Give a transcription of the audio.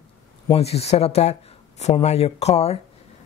Once you set up that, format your card.